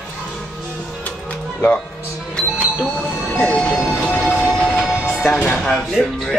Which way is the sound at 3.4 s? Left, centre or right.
Centre.